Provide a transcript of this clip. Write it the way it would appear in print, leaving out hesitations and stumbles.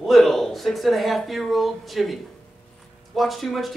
Little 6.5-year-old Jimmy watched too much